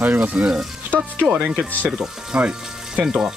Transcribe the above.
入りますね。2つ今日は連結してると。はい。テントが。